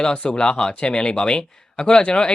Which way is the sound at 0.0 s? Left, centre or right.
Left.